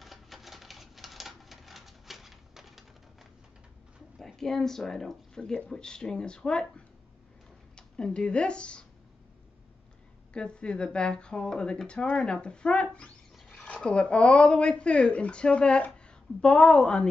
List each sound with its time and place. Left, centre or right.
0.0 s typewriter: centre
4.4 s speech: centre
7.7 s speech: centre
10.3 s speech: centre